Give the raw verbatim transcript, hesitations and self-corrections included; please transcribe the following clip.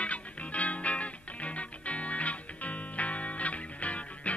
(no speech)